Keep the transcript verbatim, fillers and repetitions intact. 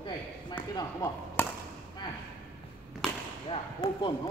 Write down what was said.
Okay, smack it down. Come on. Smash. Yeah, hold firm.